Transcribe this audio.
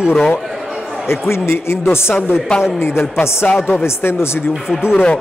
E quindi indossando i panni del passato, vestendosi di un futuro.